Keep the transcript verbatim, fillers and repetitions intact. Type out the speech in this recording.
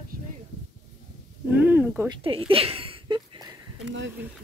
Hum, gostei.